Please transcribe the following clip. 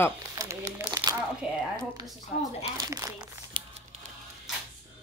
Up. I'm eating this. Okay, I hope this is not Oh, the aftertaste.